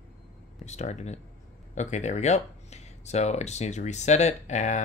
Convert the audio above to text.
Restarted it. Okay, there we go. So I just need to reset it, and